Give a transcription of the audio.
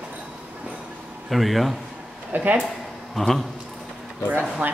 There we go. Okay? Uh-huh. We're on.